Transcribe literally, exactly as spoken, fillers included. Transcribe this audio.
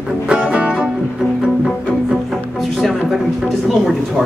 Mister Soundman, if I can just a little more guitar.